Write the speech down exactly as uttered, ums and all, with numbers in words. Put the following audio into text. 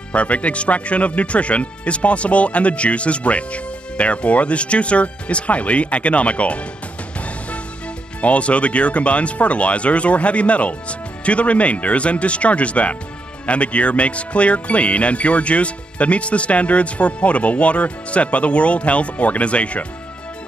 Perfect extraction of nutrition is possible and the juice is rich. Therefore, this juicer is highly economical. Also, the gear combines fertilizers or heavy metals to the remainders and discharges them. And the gear makes clear, clean, and pure juice that meets the standards for potable water set by the World Health Organization.